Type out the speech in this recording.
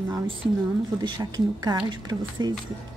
Ensinando, vou deixar aqui no card pra vocês verem.